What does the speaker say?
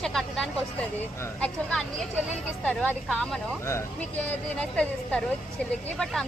కట్టడానికి వస్తుంది. యాక్చువల్ గా అన్ని చెల్లెలకి ఇస్తారు, అది కామన్. మీకు ఏది నచ్చితే అది ఇస్తారు చెల్లికి, బట్.